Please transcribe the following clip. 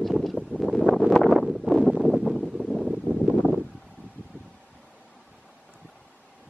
(no speech)